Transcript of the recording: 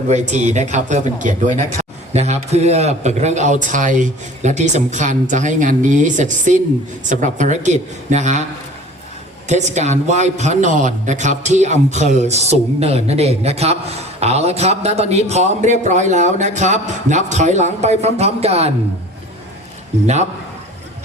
เวทีนะครับ เพื่อเป็นเกียรติด้วยนะครับนะฮะเพื่อเปิดเรื่องเอาชัย และที่สำคัญจะให้งานนี้เสร็จสิ้นสำหรับภารกิจนะฮะ เทศกาลไหว้พระนอนนะครับที่อำเภอสูงเนินนั่นเองนะครับเอาละครับณตอนนี้พร้อมเรียบร้อยแล้วนะครับ นับถอยหลังไปพร้อมๆกัน นับ